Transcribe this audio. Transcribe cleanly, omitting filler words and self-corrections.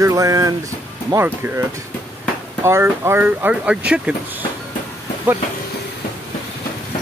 Market are chickens. But